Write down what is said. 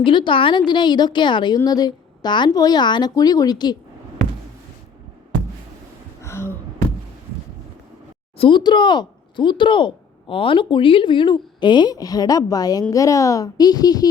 എങ്കിലും താനെന്തിനാ ഇതൊക്കെ അറിയുന്നത്? താൻ പോയി ആനക്കുഴി കുഴിക്ക്. സൂത്രോ സൂത്രോ, ആന കുഴിയിൽ വീണു. ഹെടാ ഭയങ്കര. He he.